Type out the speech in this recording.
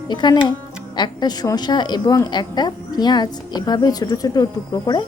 এখানে একটা শসা এবং একটা পেঁয়াজ এভাবে ছোট ছোট টুকরো করে।